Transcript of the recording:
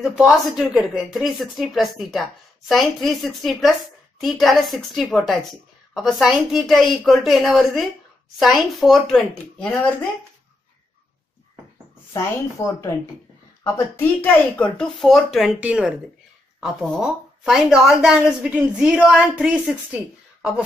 இது பாசிட்டிவ்க்கு எடுக்கிறேன். 360 plus theta, sine 360 plus தீட்டால 60 போட்டாச்சு. அப்போ sine theta equal to என்ன வருது? சைன் 420. என்ன வருது? சைன் 420. அப்போ theta equal to 420ன்னு வருது. அப்போ find all the angles between 0 and 360. அப்போ.